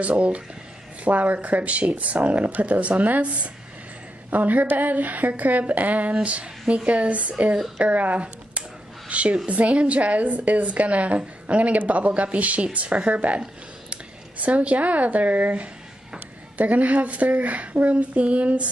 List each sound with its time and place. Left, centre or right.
0.0 s a woman's voice: right
14.4 s a woman's voice: right